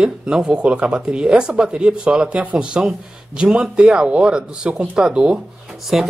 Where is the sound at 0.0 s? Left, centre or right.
Centre.